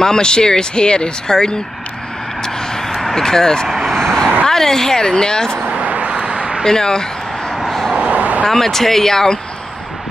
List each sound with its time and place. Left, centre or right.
0.0 s speech: centre
2.4 s vehicle: centre
3.2 s a woman's voice: centre
3.6 s vehicle: centre
4.5 s a woman's voice: centre
5.8 s a sound: right
6.6 s a sound: centre
7.5 s vehicle: centre
8.1 s vehicle: right
8.5 s a woman's voice: centre